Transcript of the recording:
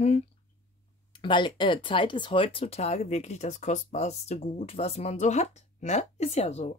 Weil Zeit ist heutzutage wirklich das kostbarste Gut, was man so hat. Ne? Ist ja so.